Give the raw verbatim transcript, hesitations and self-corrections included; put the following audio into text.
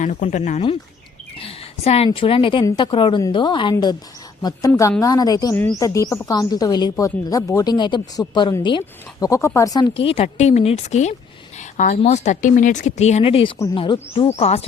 అనుకుంటున్నాను. So and చూడండి అయితే ఎంత క్రౌడ్ ఉందో. అండ్ మొత్తం గంగా నది అయితే ఎంత దీపపు కాంతులతో వెలిగిపోతుంది కదా. బోటింగ్ అయితే సూపర్ ఉంది. ఒక్కొక్క పర్సన్కి థర్టీ మినిట్స్కి, ఆల్మోస్ట్ థర్టీ మినిట్స్కి త్రీ హండ్రెడ్ తీసుకుంటున్నారు. Two cost.